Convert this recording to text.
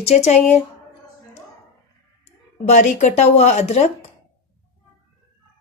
मिर्चें चाहिए, बारीक कटा हुआ अदरक।